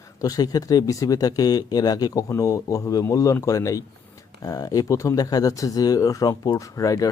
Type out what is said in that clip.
তো সেই ক্ষেত্রে বিসিবি তাকে এর আগে কখনো ওভাবে মূল্যায়ন করে নাই। এই প্রথম দেখা যাচ্ছে যে রংপুর রাইডার্স।